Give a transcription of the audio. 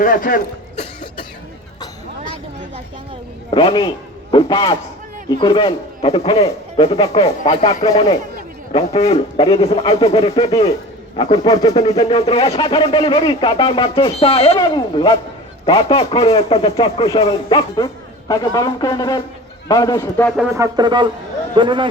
আছেন রনি, ফুল পাস, কি করবেন? ততক্ষণে প্রতিপক্ষ পাল্টা আক্রমণে রংপুর দাঁড়িয়ে দিয়েছেন আলতো করে টো দিয়ে। এখন পর্যন্ত নিজের নিয়ন্ত্রণ, অসাধারণ ডেলিভারি, কাটার মার চেষ্টা এবং ততক্ষণে অত্যন্ত চক্ষুষ এবং দক্ষ। তাকে বরণ করে নেবেন বাংলাদেশ জাতীয় ছাত্র দল।